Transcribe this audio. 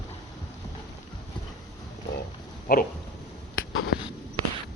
바로.